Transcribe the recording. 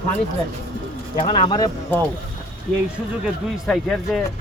পানি ফ্রেশ। এখন আমারে হও এই সুযোগে দুই সাইডের যে।